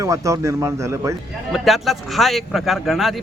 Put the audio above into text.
वातावरण निर्माण झालं पाहिजे. मग त्यातलाच हा एक प्रकार गणाधी.